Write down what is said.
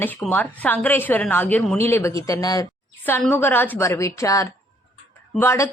கணேஷ்குமார், சங்கரேஸ்வரன் ஆகியோர் முன்னிலை வகித்தனர். சண்முகராஜ் வரவேற்றார். வடக்கு.